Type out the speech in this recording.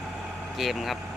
เกมครับ